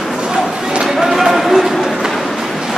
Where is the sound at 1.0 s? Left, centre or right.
Centre.